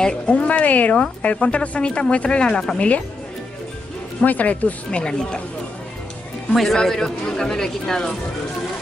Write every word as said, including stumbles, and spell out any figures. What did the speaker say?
Un babero. A ver, ponte la Anita, muéstrale a la familia. Muéstrale tus, Melanita. Muéstrale. Yo el babero nunca me lo he quitado.